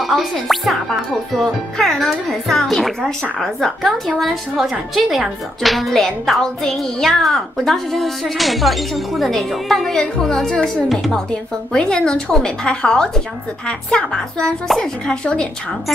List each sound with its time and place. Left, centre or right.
0.0 s a woman's voice: centre
4.6 s a woman's voice: centre